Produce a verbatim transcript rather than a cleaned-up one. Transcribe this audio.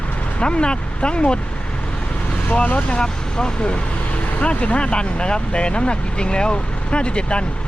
น้ำหนักทั้งหมด ตัวรถนะครับก็คือ ห้าจุดห้า ตันนะครับ แต่น้ำหนักจริงๆแล้ว ห้าจุดเจ็ด ตัน